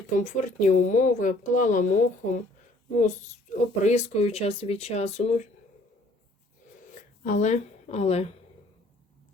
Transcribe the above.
Комфортні умови, обклала мохом, ну, оприскую час від часу. Ну, але.